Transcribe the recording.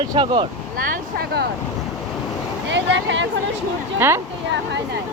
সাগর। লাল সাগর। এই দেখো, এখনো সূর্য হ্যাঁ? কিন্তু ইয়া হয় নাই।